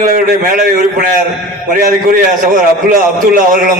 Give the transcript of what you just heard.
மேலவை உறுப்பினர் மரியாதைக்குரிய சகோதரர் அப்துல்லா அவர்களும்.